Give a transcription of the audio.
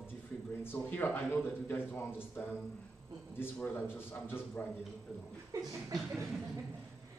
T3 brain. So here I know that you guys don't understand this word. I'm just bragging.